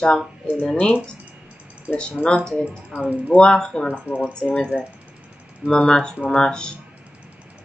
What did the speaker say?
אפשר ידנית לשנות את הריווח אם אנחנו רוצים את זה ממש ממש.